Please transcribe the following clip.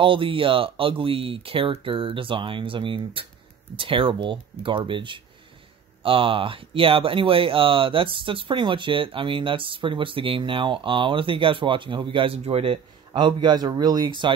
All the ugly character designs. I mean, terrible garbage. Yeah, but anyway, that's pretty much it. I mean, that's pretty much the game now. I want to thank you guys for watching. I hope you guys enjoyed it. I hope you guys are really excited.